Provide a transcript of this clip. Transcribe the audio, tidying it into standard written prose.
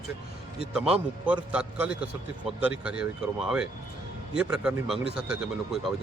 છે, એ તમામ ઉપર તાત્કાલિક અસરથી ફોજદારી કાર્યવાહી કરવામાં આવે એ પ્રકારની માંગણી સાથે આજે અમે લોકો એક આવેદન.